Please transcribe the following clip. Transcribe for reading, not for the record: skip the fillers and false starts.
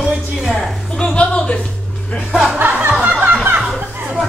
一いね。僕和道です。